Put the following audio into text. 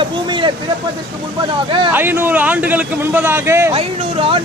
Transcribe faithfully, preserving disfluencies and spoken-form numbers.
பூமியில பிறப்பதற்கு முன்பதாக, ஐநூறு ஆண்டுகளுக்கு முன்பதாக, ஐநூறு.